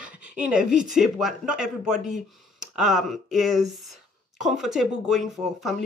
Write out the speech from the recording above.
Inevitable. Not everybody is comfortable going for family.